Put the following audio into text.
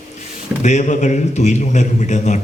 ദേവകൾ തുയിലുണരുമിട.